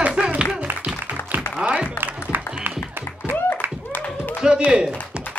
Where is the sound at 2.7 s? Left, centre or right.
Right.